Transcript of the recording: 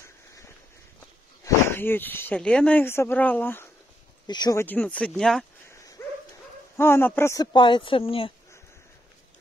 Ее тетя Лена их забрала. Еще в 11 дня. А она просыпается мне.